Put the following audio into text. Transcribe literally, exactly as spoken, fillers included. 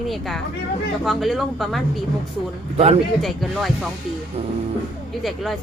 นี่ก็เจ้าของก็เลยลงประมาณปี หกสิบ ตอน ไปอยู่ใจเกินร้อยสองปี อืม อยู่ใจเกินร้อย